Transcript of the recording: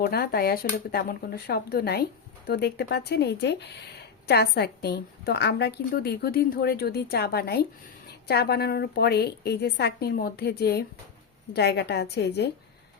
না, তাই আসলে তেমন কোনো শব্দ নাই। তো দেখতে পাচ্ছেন এই যে চা ছাঁকনি। তো আমরা কিন্তু দীর্ঘদিন ধরে যদি চা বানাই, চা বানানোর পরে এই যে ছাঁকনির মধ্যে যে জায়গাটা আছে, এই যে